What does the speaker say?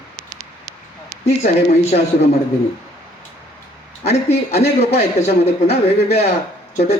तीच आहे महिषासुरमर्दिनी. आणि ती अनेक रूपं आहेत त्याच्यामध्ये, पुन्हा वेगवेगळ्या छोट्या.